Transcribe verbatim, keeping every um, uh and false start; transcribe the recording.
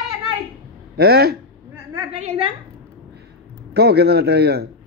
¿Eh? ¿No, no la traía Iván? ¿Cómo que no la traía?